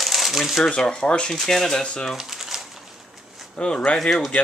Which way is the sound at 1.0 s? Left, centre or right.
Left.